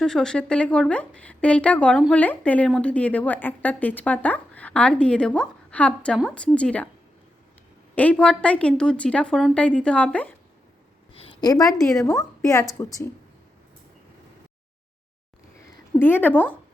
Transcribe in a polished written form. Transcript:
সর্ষের তেলে করবে। তেলটা গরম হলে তেলের মধ্যে দিয়ে দেবো একটা তেজপাতা আর দিয়ে দেবো হাফ চামচ জিরা। এই ভর্তায় কিন্তু জিরা ফোড়নটাই দিতে হবে। এবার দিয়ে দেবো পেঁয়াজ কুচি, দিয়ে দেব।